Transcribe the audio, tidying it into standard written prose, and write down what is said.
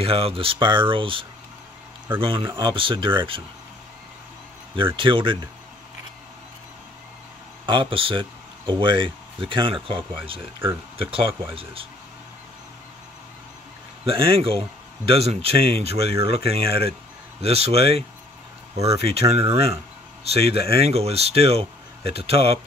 How the spirals are going the opposite direction. They're tilted opposite away the counterclockwise is, or the clockwise is. The angle doesn't change whether you're looking at it this way or if you turn it around. See, the angle is still at the top.